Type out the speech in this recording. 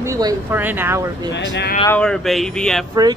We wait for an hour, bitch. An hour, baby. And freaking.